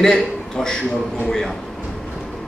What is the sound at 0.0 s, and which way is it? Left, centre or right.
Speech, centre.